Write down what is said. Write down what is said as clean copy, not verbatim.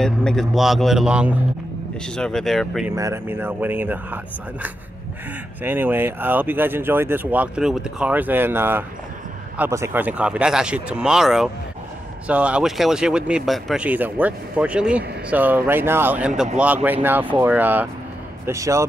Make this vlog a little long. And she's over there pretty mad at me now, waiting in the hot sun. So anyway, I hope you guys enjoyed this walkthrough with the cars and I was about to say Cars and Coffee. That's actually tomorrow. So I wish Ken was here with me, but apparently he's at work, unfortunately. So right now, I'll end the vlog right now for the show.